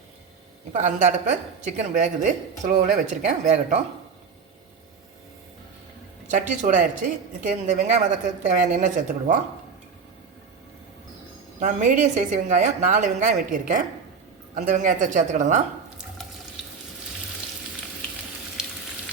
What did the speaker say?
இப்போ அந்த அடுப்பில் சிக்கன் வேகுது. ஸ்லோவில் வச்சுருக்கேன், வேகட்டும். சட்டி சூடாயிருச்சு. இதுக்கு இந்த வெங்காயம் வதக்க தேவையான எண்ணெய் சேர்த்துக்கிடுவோம். நான் மீடியம் சைஸ் வெங்காயம் 4 வெங்காயம் வெட்டியிருக்கேன். அந்த வெங்காயத்தை சேர்த்துக்கிடலாம்.